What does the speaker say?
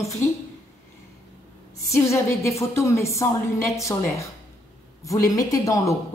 Conflit. Si vous avez des photos mais sans lunettes solaires, vous les mettez dans l'eau.